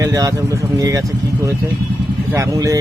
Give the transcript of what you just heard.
যা আছে ওগুলো সব নিয়ে গেছে, কী করেছে, সেটা আগুন লেগে।